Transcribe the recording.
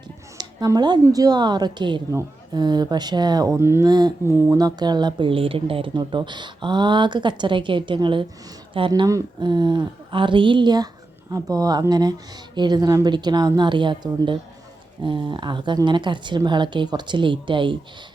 നമ്മൾ 5 6ഒക്കെ ആയിരുന്നു. പക്ഷേ 1 3ഒക്കെ ഉള്ള പിള്ളേരുണ്ടായിരുന്നു കേട്ടോ. ആകെ കച്ചറയൊക്കെ ആയിട്ട് ഞങ്ങൾ, കാരണം അറിയില്ല. അപ്പോൾ അങ്ങനെ എഴുതണം പിടിക്കണം ഒന്നും അറിയാത്തതുകൊണ്ട് ആകെ അങ്ങനെ കരച്ചിലും ബഹളമൊക്കെ ആയി കുറച്ച് ലേറ്റായി.